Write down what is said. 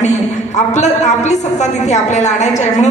आणि आपली सत्ता तिथे आपल्याला आणायची आहे. म्हणून.